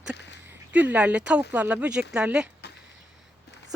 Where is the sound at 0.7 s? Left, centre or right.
Centre.